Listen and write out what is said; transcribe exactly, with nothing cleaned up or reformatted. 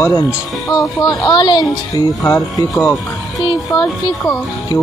Orange. O for orange. P for peacock. P for peacock. Q.